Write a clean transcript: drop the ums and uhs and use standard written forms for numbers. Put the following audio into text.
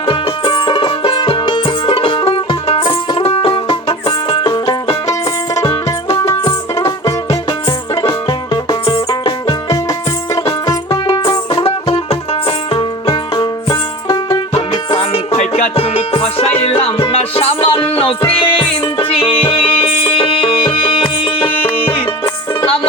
আমি পান থাইকা চুন খসাইলাম না সামান্য কিঞ্চি।